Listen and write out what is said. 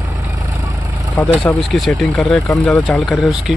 Father साहब इसकी setting कर रहे हैं, कम ज़्यादा चाल कर रहे हैं उसकी।